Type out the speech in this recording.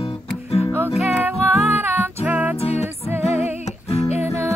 Okay, what I'm trying to say in a